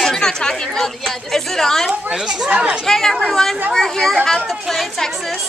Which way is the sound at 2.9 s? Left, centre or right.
Centre.